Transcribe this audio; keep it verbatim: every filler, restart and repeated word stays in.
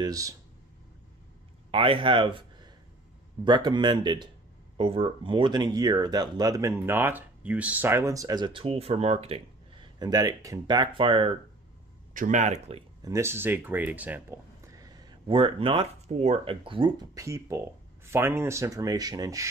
Is I have recommended over more than a year that Leatherman not use silence as a tool for marketing, and that it can backfire dramatically. And this is a great example. Were it not for a group of people finding this information and